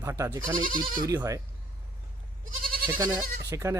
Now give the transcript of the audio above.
ভাটা যেখানে ইট তৈরি হয় সেখানে সেখানে।